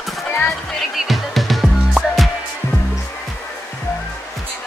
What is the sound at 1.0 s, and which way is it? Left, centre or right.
Music, centre.